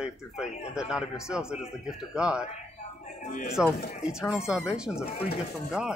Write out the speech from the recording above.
Through faith, and that not of yourselves, it is the gift of God. Yeah. So eternal salvation is a free gift from God.